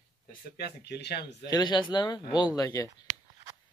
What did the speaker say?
Dastlabkasini kelishamiz. Kelishasizlarmi? Bo'ldi aka.